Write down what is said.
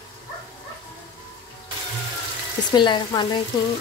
बिस्मिल्लाहिर्रहमानिर्रहीम।